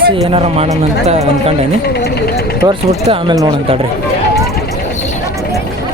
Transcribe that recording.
ಏನಾರ ಮಾಡೋಣ ಅಂತ ಅನ್ಕೊಂಡೇನಿ. ತೋರಿಸ್ಬಿಟ್ಟು ಆಮೇಲೆ ನೋಡೋಣ ತಡ್ರಿ.